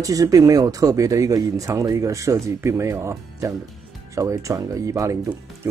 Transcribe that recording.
其实并没有特别的一个隐藏的一个设计，并没有啊，这样子稍微转个180度。